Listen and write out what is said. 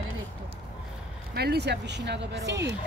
L'hai detto. Ma lui si è avvicinato però. Sì.